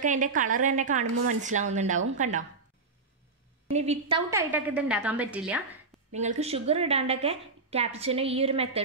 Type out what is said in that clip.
അതിന്റെ കളർ തന്നെ കാണുമ്പോൾ മനസ്സിലാവുന്നുണ്ടാവും, കണ്ടോ? ഇനി വിത്തൗട്ട് ആയിട്ടൊക്കെ ഇത് ഉണ്ടാക്കാൻ പറ്റില്ല. നിങ്ങൾക്ക് ഷുഗർ ഇടാണ്ടൊക്കെ ക്യാപ്പിച്ചിനോ ഈ ഒരു മെത്തേഡ്.